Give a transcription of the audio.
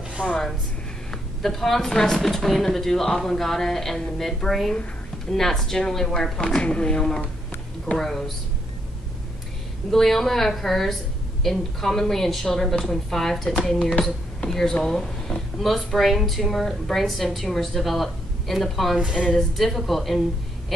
Pons. The pons rests between the medulla oblongata and the midbrain, and that's generally where pontine glioma grows. Glioma occurs commonly in children between 5 to 10 years old. Most brainstem tumors develop in the pons, and it is difficult in